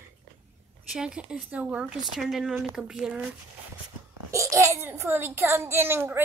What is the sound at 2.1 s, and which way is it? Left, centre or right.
Speech, centre.